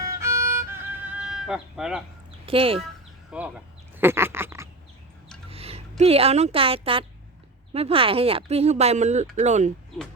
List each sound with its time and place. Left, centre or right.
0.0 s violin: centre
2.5 s speech: right
3.3 s speech: centre
3.9 s a sound: centre
5.5 s a sound: right
6.0 s speech: right